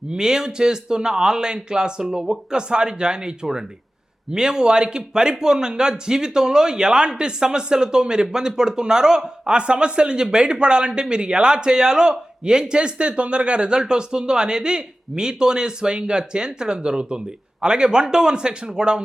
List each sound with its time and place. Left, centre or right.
0.1 s speech: centre
2.5 s a man's voice: right